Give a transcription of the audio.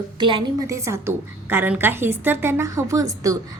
ग्लॅनीमध्ये जातो, कारण का हेच तर त्यांना हवं असतं.